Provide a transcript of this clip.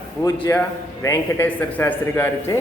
పూజ్య వెంకటేశ్వర శాస్త్రి గారిచే.